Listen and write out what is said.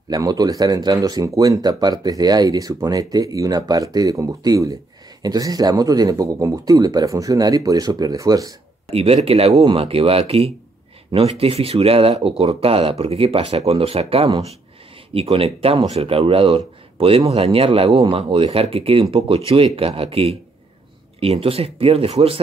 La moto le están entrando 50 partes de aire, suponete, y una parte de combustible. Entonces la moto tiene poco combustible para funcionar y por eso pierde fuerza. Y ver que la goma que va aquí no esté fisurada o cortada, porque ¿qué pasa? Cuando sacamos y conectamos el carburador, podemos dañar la goma o dejar que quede un poco chueca aquí, y entonces pierde fuerza.